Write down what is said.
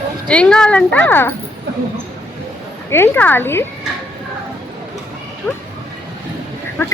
ఏం కావాలంట? ఏం కావాలి?